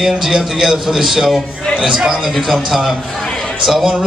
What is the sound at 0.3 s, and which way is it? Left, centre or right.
A man's voice, centre.